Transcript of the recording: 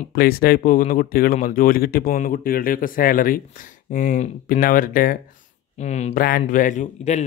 പ്ലേസ്ഡായി പോകുന്ന കുട്ടികളും അത് ജോലി കിട്ടി പോകുന്ന കുട്ടികളുടെയൊക്കെ സാലറി, പിന്നെ അവരുടെ ബ്രാൻഡ് വാല്യൂ, ഇതെല്ലാം.